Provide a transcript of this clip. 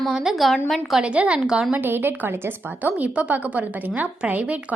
நம்ம வந்து government colleges and government aided colleges பார்த்தோம். இப்போ பார்க்க போகிறது பார்த்திங்கன்னா ப்ரைவேட்.